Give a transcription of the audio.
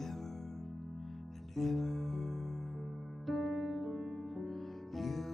Ever and ever. You.